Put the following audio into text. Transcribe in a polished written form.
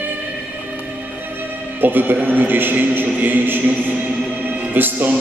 Po wybraniu 10 więźniów wystąpił.